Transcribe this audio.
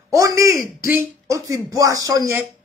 Ó ní ìdín, ó ti bọ́ aṣọ yẹn.